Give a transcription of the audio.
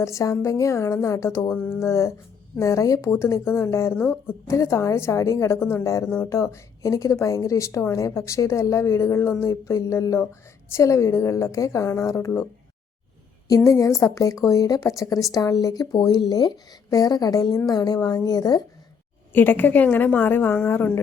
ചാമ്പങ്ങ ആണെന്നാട്ടോ തോന്നുന്നത്. നിറയെ പൂത്ത് നിൽക്കുന്നുണ്ടായിരുന്നു. ഒത്തിരി താഴെ ചാടിയും കിടക്കുന്നുണ്ടായിരുന്നു കേട്ടോ. എനിക്കിത് ഭയങ്കര ഇഷ്ടമാണ്. പക്ഷേ ഇത് എല്ലാ വീടുകളിലൊന്നും ഇപ്പോൾ ഇല്ലല്ലോ, ചില വീടുകളിലൊക്കെ കാണാറുള്ളൂ. ഇന്ന് ഞാൻ സപ്ലൈകോയുടെ പച്ചക്കറി സ്റ്റാളിലേക്ക് പോയില്ലേ, വേറെ കടയിൽ നിന്നാണ് വാങ്ങിയത്. ഇടയ്ക്കൊക്കെ അങ്ങനെ മാറി വാങ്ങാറുണ്ട്.